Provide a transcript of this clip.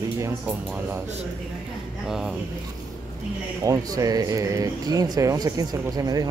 Como a las 11:15, 11:15, algo así me dijo.